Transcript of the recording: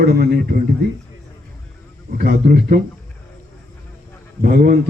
అనేటువంటిది ఒక అదృష్టం. భగవంతుడు.